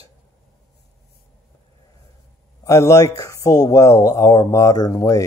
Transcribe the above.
I like full well our modern ways.